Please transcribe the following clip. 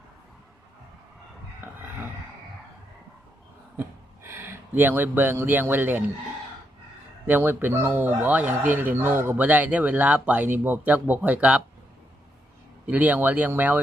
เลี้ยงไว้เบิ่งเลี้ยงไว้เล่น เลี้ยงไว้เป็นหมู่บ่อย่างที่เล่นหมู่ก็บ่ได้เด้เวลาไปนี่บ่จักบ่ค่อยกลับ เลี้ยงว่าเลี้ยงแมว